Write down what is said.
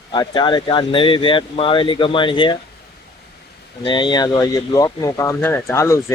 આ ચારે ચાર નવી ભેટમાં આવેલી ગમાણ છે. અને અહીંયા જો હજી બ્લોકનું કામ છે ને ચાલુ છે.